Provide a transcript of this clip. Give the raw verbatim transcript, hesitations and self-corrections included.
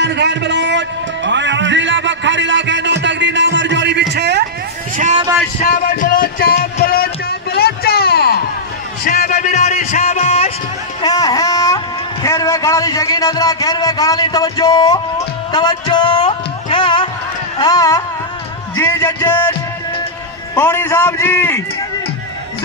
Khan Bloch जिला बखर इलाके नौ तक दी नामर जोड़ी पीछे। शाबाश शाबाश बलोचा बलोचा बलोचा, शाबाश बिरारी शाबाश। खैर वे खाना ली शकीन हजरा, खैर वे खाना ली तवज्जो तवज्जो। हाँ हाँ जी जज्जे पौनी साहब जी।